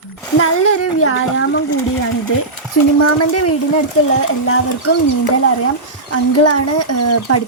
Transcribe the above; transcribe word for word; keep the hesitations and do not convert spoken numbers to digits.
നല്ലൊരു വ്യായാമം കൂടിയാണിത്. സുനിമാമന്റെ വീടിനടുത്തുള്ള എല്ലാവർക്കും നീന്തലറിയാം. അങ്കിളാണ് പഠി.